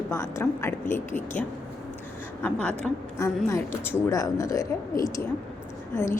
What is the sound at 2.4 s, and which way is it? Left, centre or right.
A woman's voice, centre.